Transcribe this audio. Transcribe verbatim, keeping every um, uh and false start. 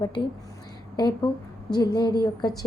కాబట్టి రేపు జిల్లేడు యొక్క.